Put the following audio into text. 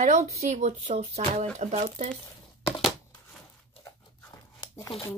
I don't see what's so silent about this.